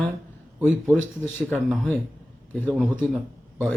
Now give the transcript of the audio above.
ওই পরিস্থিতির শিকার না হয়ে অনুভূতি না বা।